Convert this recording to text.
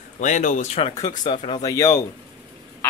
Lando was trying to cook stuff, and I was like, yo,